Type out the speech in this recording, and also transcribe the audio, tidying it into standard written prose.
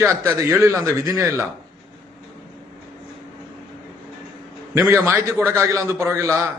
ಆಗ್ತಾ ಇದೆ, ಹೇಳಿಲ್ಲ ಅಂದ್ರೆ ವಿಧಿನೇ ಇಲ್ಲ. ನಿಮಗೆ ಮಾಹಿತಿ ಕೊಡಕ್ಕಾಗಿಲ್ಲ ಅಂದ್ರೂ ಪರವಾಗಿಲ್ಲ.